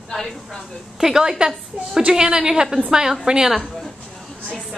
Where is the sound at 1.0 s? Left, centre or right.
Centre.